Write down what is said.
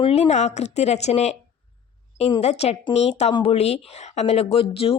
ಮುಳ್ಳಿನ ಆಕೃತಿ ರಚನೆ ಇಂದ ಚಟ್ನಿ, ತಂಬುಳಿ, ಆಮೇಲೆ ಗೊಜ್ಜು.